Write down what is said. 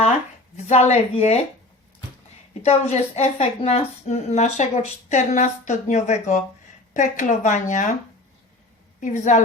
W zalewie. I to już jest efekt naszego 14-dniowego peklowania i w zalewie.